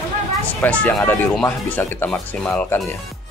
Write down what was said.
Space yang ada di rumah bisa kita maksimalkan ya.